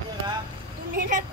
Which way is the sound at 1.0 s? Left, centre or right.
Right.